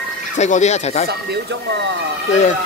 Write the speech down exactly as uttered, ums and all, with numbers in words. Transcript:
細個啲一齊睇。十秒鐘喎。對。